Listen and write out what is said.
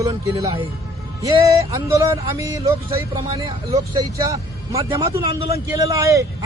आंदोलन केलेलं आहे. हे आंदोलन आम्ही लोकशाहीप्रमाणे लोकशाहीच्या माध्यमातून आंदोलन केलेलं आहे.